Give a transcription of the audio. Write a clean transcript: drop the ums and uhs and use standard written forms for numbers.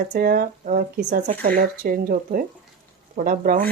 त्याच्या खिसाचा colour change होतोय, थोडा ब्राऊन.